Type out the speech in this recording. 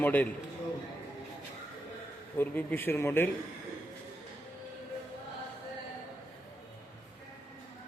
Model, 4B 20-এর model.